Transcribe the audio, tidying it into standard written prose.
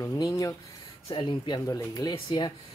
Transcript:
Los niños, sea limpiando la iglesia.